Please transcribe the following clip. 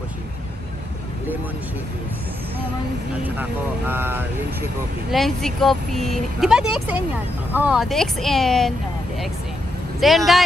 Lemon juice. Lemon At saka ko, Lindsay Coffee. Lenzy Coffee. Di ba DXN yan? Oo, oh, DXN. Oh, DXN. So yun guys.